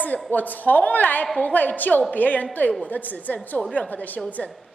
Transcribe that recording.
是我从来不会就别人对我的指正做任何的修正。